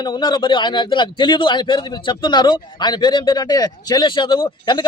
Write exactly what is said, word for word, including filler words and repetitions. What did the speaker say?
ఉన్నారో మరి ఆయన అయితే నాకు తెలియదు. ఆయన పేరు వీళ్ళు చెప్తున్నారు. ఆయన పేరు ఏం పేరు అంటే శైలేష్ యాదవ్. కనుక.